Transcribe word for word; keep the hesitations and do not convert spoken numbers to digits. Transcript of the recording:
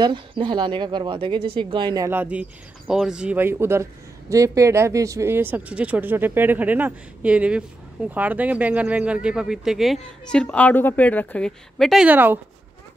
इधर नहलाने का करवा देंगे, जैसे गाय नहला दी। और जी भाई उधर जो ये पेड़ है बीच में, ये सब चीज़ें छोटे छोटे पेड़ खड़े ना, ये इन्हें भी उखाड़ देंगे, बैंगन वैंगन के, पपीते के, सिर्फ आड़ू का पेड़ रखेंगे। बेटा इधर आओ।